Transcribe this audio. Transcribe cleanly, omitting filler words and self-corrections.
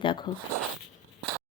দেখো।